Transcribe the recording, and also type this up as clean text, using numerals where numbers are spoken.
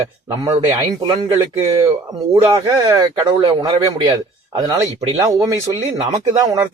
நம்மளுடைய ஐம்புலன்களுக்கு ஊடாக கடவுளை உணரவே முடியாது. அதனால இப்படிலாம் உவமை சொல்லி நமக்கு தான் உணர்த்த.